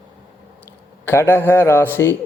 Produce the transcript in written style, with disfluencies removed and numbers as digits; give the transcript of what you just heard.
கடக ராசி.